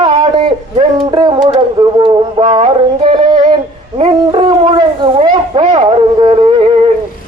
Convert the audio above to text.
என்று முழங்குவோம் வாருங்களேன், நின்று முழங்குவோம் பாருங்களேன்.